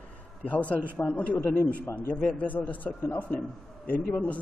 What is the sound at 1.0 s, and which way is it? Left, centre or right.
A man's voice, left.